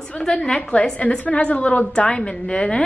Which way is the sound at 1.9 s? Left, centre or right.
Left.